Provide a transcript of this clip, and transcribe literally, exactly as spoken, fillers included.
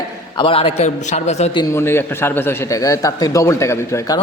আবার আরেকটা সার বেচা হয় তিন মনের একটা সার বেচা হয় সে টাকা, তার থেকে ডবল টাকা বিক্রি হয়, কারণ।